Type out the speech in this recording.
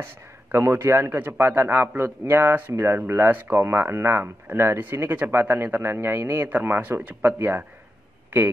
Kemudian kecepatan uploadnya 19,6. Nah, di sini kecepatan internetnya ini termasuk cepat ya. Oke,